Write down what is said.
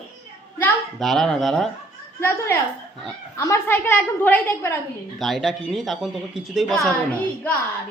যাও। দাঁড়া না, দাঁড়া। যাও, চলে যাও। আমার সাইকেল একদম ধরেই দেখবে না তুমি। গাড়িটা কিনি, তখন তোকে কিছুতেই বসাবো না। গাড়ি গাড়ি।